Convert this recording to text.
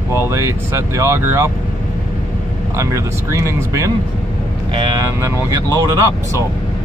While they set the auger up under the screenings bin, and then we'll get loaded up. So